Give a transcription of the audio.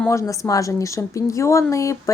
Можна смажені шампіньйони,